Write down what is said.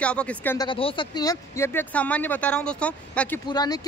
आवक इसके अंतर्गत हो सकती है। ये भी एक सामान्य बता रहा हूँ दोस्तों। बाकी पुराने की।